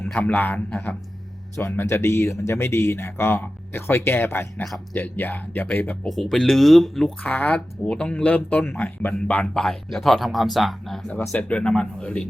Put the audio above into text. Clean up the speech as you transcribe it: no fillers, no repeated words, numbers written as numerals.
ทำร้านนะครับ ส่วนมันจะดีหรือมันจะไม่ดีนะก็ค่อยแก้ไปนะครับอย่าไปแบบโอ้โหไปลื้อลูกค้าโอ้โหต้องเริ่มต้นใหม่บานไปเดี๋ยวถอดทำความสะอาดนะแล้วก็เซ็ตด้วยน้ำมันของ Öhlins.